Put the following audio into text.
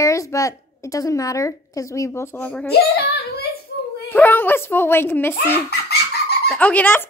But it doesn't matter because we both love her hair. Get on Wistful Wink. Put on Wistful Wink, Missy. Okay, that's